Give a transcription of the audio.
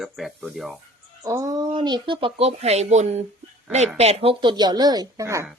อ8ตัวเดียว อ๋อ นี่คือประกบไห้บนได้86ตัวเดียวเลยนะคะ